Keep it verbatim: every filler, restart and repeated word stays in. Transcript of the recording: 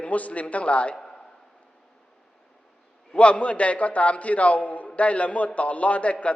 มุสลิมทั้งหลาย ว่าเมื่อใดก็ตามที่เราได้ละเมิดต่ออัลลอฮ์ได้กระ